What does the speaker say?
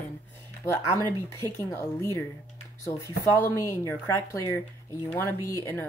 But I'm going to be picking a leader. So if you follow me and you're a crack player and you want to be in a